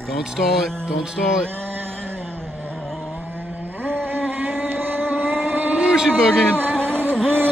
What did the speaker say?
Don't stall it. Don't stall it. Ooh, she's boogieing.